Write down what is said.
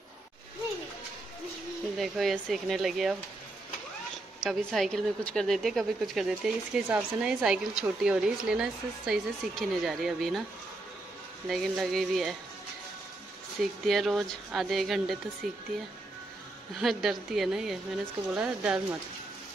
देखो ये सीखने लगी अब, कभी साइकिल में कुछ कर देती है, कभी कुछ कर देती है। इसके हिसाब से ना ये साइकिल छोटी हो रही है, इसलिए ना इससे सही से सीखी नहीं जा रही अभी ना, लेकिन लगी भी है, सीखती है रोज़ आधे एक घंटे तो सीखती है। डरती है ना ये, मैंने इसको बोला डर मत।